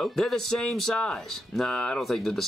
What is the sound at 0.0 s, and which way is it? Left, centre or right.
Speech, centre.